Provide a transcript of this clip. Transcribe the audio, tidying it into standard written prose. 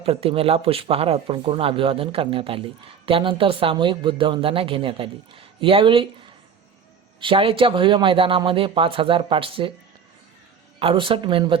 प्रतिमेला पुष्पहार अर्पण करून अभिवादन करण्यात आले. त्यानंतर सामूहिक बुद्धवंदना घेण्यात आली. यावेळी शाळेच्या भव्य मैदानामध्ये 5568 मेणबत्ती.